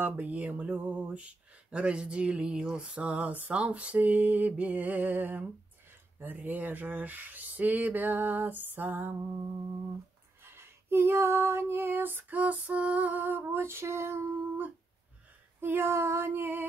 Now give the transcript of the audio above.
Всеобъемлющ, разделился сам в себе, режешь себя сам. Я не скособочен, я не